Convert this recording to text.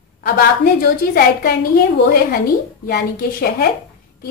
अब आपने जो चीज़ ऐड करनी है वो है हनी, यानी कि शहद।